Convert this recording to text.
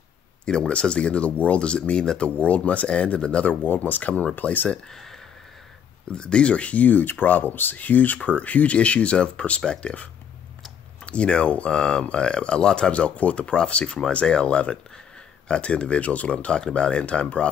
You know, when it says the end of the world, does it mean that the world must end and another world must come and replace it? These are huge problems, huge issues of perspective. You know, a lot of times I'll quote the prophecy from Isaiah 11 to individuals when I'm talking about end time